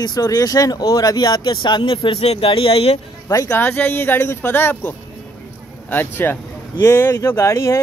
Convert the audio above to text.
Restoration. और अभी आपके सामने फिर से एक गाड़ी आई है। भाई कहाँ से आई है गाड़ी, कुछ पता है आपको? अच्छा, ये एक जो गाड़ी है।